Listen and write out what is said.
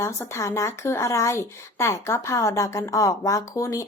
แล้วสถานะคืออะไร แต่ก็พอเดากันออกว่าคู่นี้